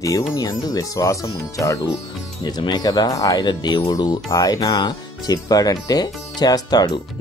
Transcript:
దేవుని యందు విశ్వాసం ఉంచాడు. నిజమే కదా, ఆయన దేవుడు, ఆయన చెప్పాడంటే చేస్తాడు.